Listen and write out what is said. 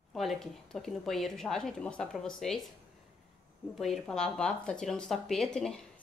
Olha aqui, tô aqui no banheiro já, gente, vou mostrar pra vocês. Meu banheiro pra lavar, tá tirando os tapetes, né?